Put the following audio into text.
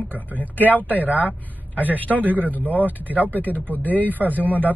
Canto. A gente quer alterar a gestão do Rio Grande do Norte, tirar o PT do poder e fazer um mandato.